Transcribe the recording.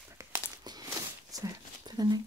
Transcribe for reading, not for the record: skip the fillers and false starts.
Okay. So for the next.